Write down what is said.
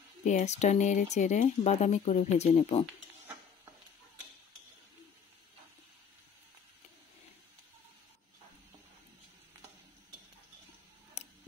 পেঁয়াজটা নেড়ে চেড়ে বাদামি করে ভেজে নেব।